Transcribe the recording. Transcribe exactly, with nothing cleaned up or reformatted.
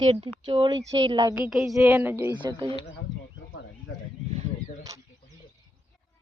અડધી ચોળી છે એ લાગી ગઈ છે, એને જોઈ શકો છો.